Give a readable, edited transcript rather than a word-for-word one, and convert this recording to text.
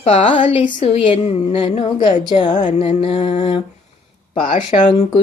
ಪಾಲಿಸು ಎನ್ನನು ಗಜಾನನ. ಪಾಶಾಂಕು.